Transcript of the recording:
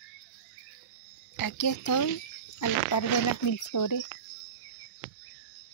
Aquí estoy a la par de las mil flores.